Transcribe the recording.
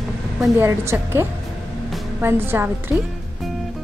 ಒಂದೆರಡು ಚಕ್ಕೆ, ಒಂದು ಜಾವಿತ್ರಿ.